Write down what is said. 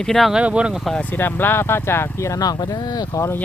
พี่น้องเอ้ย บ่าวบุญก็ขอสิดำลาพาจากพี่และน้องไปเด้อ ขออนุญา